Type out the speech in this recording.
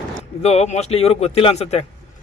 ಇದು ಮೋಸ್ಟ್ಲಿ ಇವ್ರಿಗೆ ಗೊತ್ತಿಲ್ಲ ಅನ್ಸುತ್ತೆ.